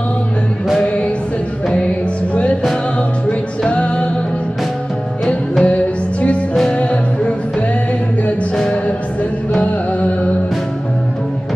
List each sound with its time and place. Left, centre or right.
3.3 s music: left
5.2 s music: centre
6.8 s music: left
9.6 s music: left